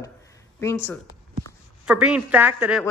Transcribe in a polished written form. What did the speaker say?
For being fact that it